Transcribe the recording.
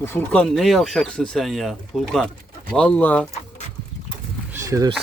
Bu Furkan ne yavşaksın sen ya Furkan. Vallahi. Şerefsiz.